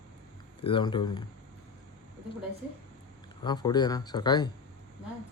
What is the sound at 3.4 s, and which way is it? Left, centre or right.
Speech, centre.